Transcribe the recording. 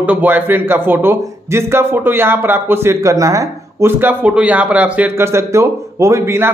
Boyfriend का photo, जिसका photo यहाँ पर आपको सेट करना है उसका फोटो यहाँ पर आप सेट कर सकते हो, वो भी बिना।